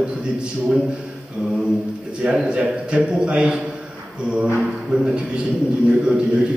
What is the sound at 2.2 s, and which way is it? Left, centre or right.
A man's voice, right.